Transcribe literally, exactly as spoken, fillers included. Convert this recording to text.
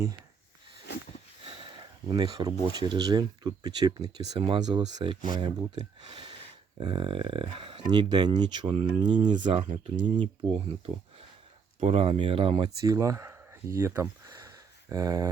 В них робочий режим, тут підшипники, все мазало, все як має бути. Е, ніде нічого, ні, ні загнуто, ні, ні погнуто. По рамі рама ціла, є там. Е,